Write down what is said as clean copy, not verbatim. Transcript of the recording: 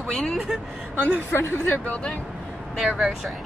Wind on the front of their building. They are very strange.